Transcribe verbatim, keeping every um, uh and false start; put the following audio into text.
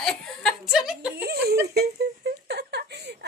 अच्छा नहीं।